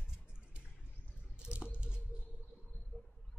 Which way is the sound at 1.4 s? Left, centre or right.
Right.